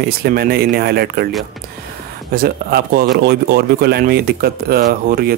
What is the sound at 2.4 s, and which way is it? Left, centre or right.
Speech, right.